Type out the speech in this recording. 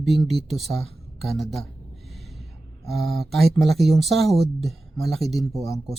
Dito sa Canada. Kahit malaki yung sahod, malaki din po ang cost.